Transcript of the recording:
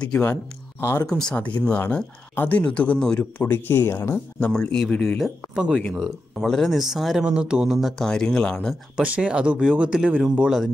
സാധിക്കുവാൻ ആർക്കും സാധിക്കുന്നതാണ്. അതിനുതകുന്ന ഒരു പൊടിക്കൈയാണ് നമ്മൾ ഈ വീഡിയോയിൽ പങ്കുവയ്ക്കുന്നത്. വളരെ നിസ്സാരമെന്ന് തോന്നുന്ന കാര്യങ്ങളാണ്, പക്ഷേ അത് ഉപയോഗത്തിൽ വരുമ്പോൾ അതിന്റെ